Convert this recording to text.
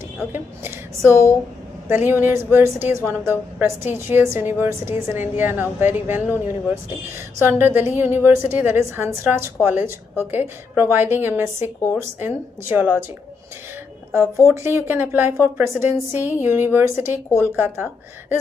Okay, so Delhi University is one of the prestigious universities in India and a very well-known university. So under Delhi University there is Hansraj College, okay, providing MSc course in geology. Fourthly, you can apply for Presidency University, Kolkata.